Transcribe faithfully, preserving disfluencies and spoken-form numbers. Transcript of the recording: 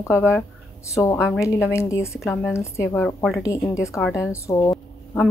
Cover. So I'm really loving these cyclamens. They were already in this garden, so I'm